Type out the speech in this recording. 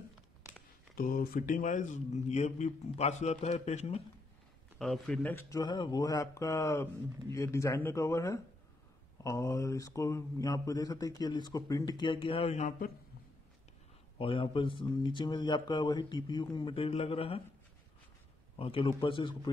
तो fitting wise ये भी पास हो जाता है पेस्ट में। फिर नेक्स्ट जो है वो है आपका ये डिजाइनर कवर है और इसको यहाँ पर देख सकते हैं कि इसको प्रिंट किया गया है यहाँ पर, और यहाँ पर नीचे में आपका वही TPU material लग रहा है और केवल ऊपर से इसको।